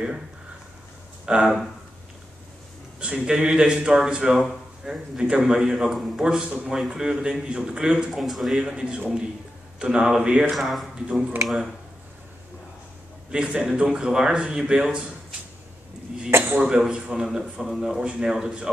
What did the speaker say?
Misschien kennen jullie deze targets wel. Ik heb hem hier ook op mijn borst, dat mooie kleurending. Die is om de kleuren te controleren. Dit is om die tonale weergave, die donkere lichte en de donkere waarden in je beeld. Hier zie je een voorbeeldje van een origineel. Dat is